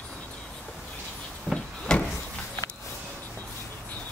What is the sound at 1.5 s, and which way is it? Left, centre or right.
Wood, centre.